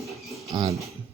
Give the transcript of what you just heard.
আর।